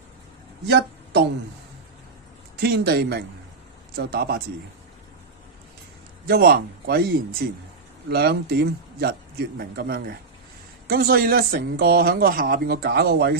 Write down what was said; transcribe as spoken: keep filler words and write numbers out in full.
一動天地明就打八字，一橫鬼言前，兩點日月明咁樣嘅。咁所以咧，成個喺個下邊個架個位。